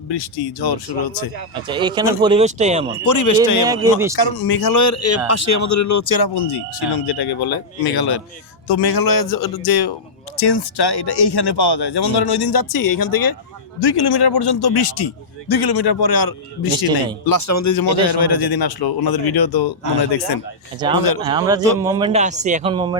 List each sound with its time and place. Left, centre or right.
0.1 s speech: left
1.6 s a man's voice: centre
3.0 s speech: left
3.7 s a man's voice: centre
4.2 s speech: left
20.8 s a man's voice: centre